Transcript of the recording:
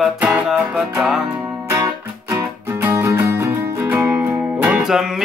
Aber dann, aber dann. Unter